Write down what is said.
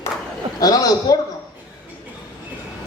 அதனால் அதை போடணும்.